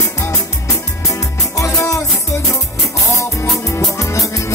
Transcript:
Az asszonyok a faluban nem.